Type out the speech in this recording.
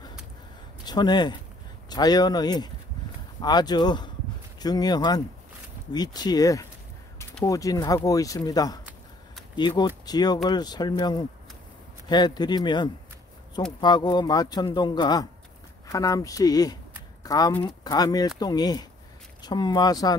천혜 자연의 아주 중요한 위치에 포진하고 있습니다. 이곳 지역을 설명해 드리면 송파구 마천동과 하남시 감일동이 천마산.